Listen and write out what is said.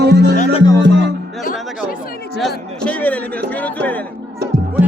Bende kal o zaman. Biraz bende kal o zaman. Biraz şey verelim, biraz görüntü verelim.